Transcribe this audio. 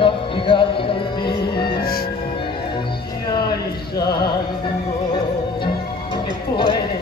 Castigarte al fin. Si hay santo que puede.